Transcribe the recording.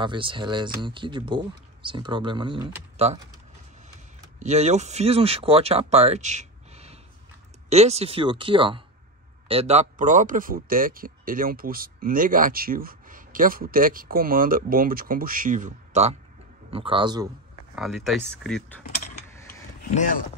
Esse relézinho aqui de boa, sem problema nenhum, tá? E aí eu fiz um chicote à parte. Esse fio aqui, ó, é da própria FuelTech. Ele é um pulso negativo, que a FuelTech comanda bomba de combustível, tá? No caso, ali tá escrito nela.